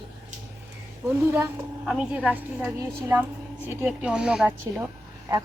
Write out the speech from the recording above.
বন্ধুরা, আমি যে গাছটি লাগিয়েছিলাম সেটি একটি অন্য গাছ ছিল।